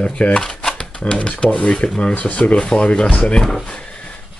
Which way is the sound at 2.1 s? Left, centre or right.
Left.